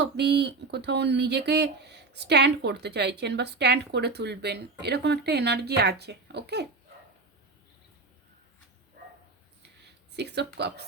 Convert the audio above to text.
আপনি কোথাও নিজেকে স্ট্যান্ড করতে চাইছেন বা স্ট্যান্ড করে তুলবেন, এরকম একটা এনার্জি আছে। ওকে, Six of Cups.